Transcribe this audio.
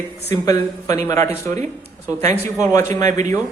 Simple funny Marathi story. So thanks you for watching my video.